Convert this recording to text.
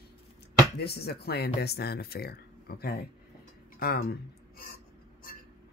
This is a clandestine affair, okay?